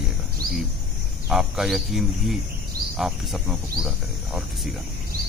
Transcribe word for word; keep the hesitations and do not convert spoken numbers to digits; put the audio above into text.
क्योंकि आपका यकीन ही आपके सपनों को पूरा करेगा और किसी का नहीं।